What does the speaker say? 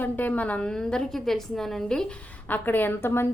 అంటే మనందరికీ తెలిసిందేనండి. అక్కడ ఎంతమంది.